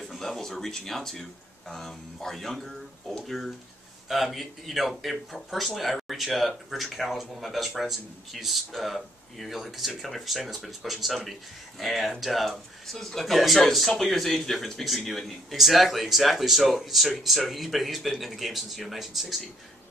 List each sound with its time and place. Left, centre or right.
0.2 s speech: centre